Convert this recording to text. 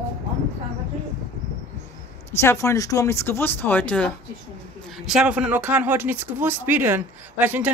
Ich habe von dem Sturm nichts gewusst heute. Ich habe von dem Orkan heute nichts gewusst. Wie denn? Weil ich